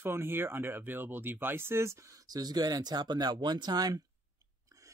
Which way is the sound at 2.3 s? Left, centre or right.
Right.